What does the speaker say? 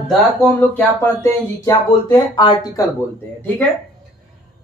The को हम लोग क्या पढ़ते हैं जी, क्या बोलते हैं, आर्टिकल बोलते हैं, ठीक है।